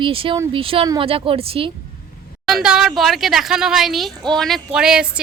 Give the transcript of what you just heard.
ভীষণ ভীষণ মজা করছি। এখন তো আমার বরকে দেখানো হয়নি, ও অনেক পরে এসছে।